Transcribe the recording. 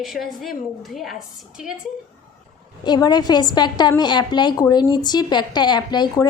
Face wash দিয়ে মুখ ধুয়ে আসছি, ঠিক আছে? এবারে ফেস প্যাকটা আমি অ্যাপ্লাই করে নিচ্ছি। প্যাকটা অ্যাপ্লাই করে।